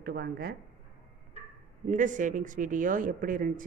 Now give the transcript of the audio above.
வாங்க. இந்த savings video எப்படி இருந்துச்சு?